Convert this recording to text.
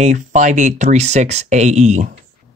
5836AE.